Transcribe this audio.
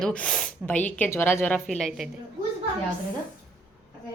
ಅದು ಬೈಕೆ ಜ್ವರ ಜ್ವರ ಫೀಲ್ ಆಯ್ತೈತೆ. ಯಾವ್ದ್ರದು?